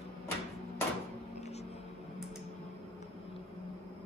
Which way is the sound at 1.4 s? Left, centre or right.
Left.